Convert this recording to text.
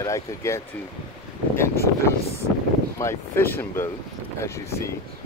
I could get to introduce my fishing boat, as you see.